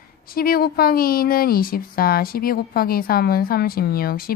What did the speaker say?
12 곱하기 2는 24, 12 곱하기 3은 36,